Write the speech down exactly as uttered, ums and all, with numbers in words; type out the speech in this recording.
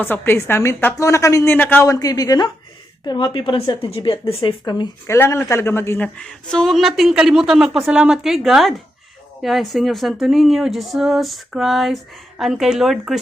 Sa place namin. Tatlo na kami ninakawan, kaibigan, no? Pero happy pa rin sa Ate G B at the safe kami. Kailangan lang talaga mag-ingat. So, huwag nating kalimutan magpasalamat kay God. Yeah, Señor Santo Niño, Jesus Christ, and kay Lord Christ.